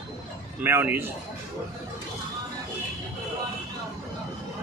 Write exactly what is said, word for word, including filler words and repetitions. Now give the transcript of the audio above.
Mayonnaise.